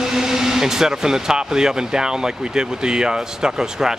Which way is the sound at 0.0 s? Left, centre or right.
Centre.